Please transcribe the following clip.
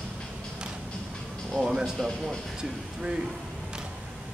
Oh, I messed up. 1, 2, 3.